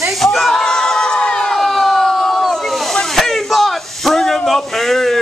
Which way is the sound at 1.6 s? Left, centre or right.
Centre.